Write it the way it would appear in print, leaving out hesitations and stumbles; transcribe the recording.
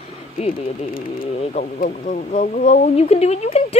Go, go, go, go, go, go. You can do it. You can do